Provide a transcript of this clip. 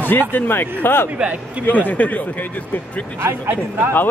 Jizzed in my cup. Give me back. Give me back. Free, okay? Just drink the jizz. I did not.